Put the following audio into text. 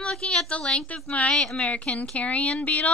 Looking at the length of my American carrion beetle.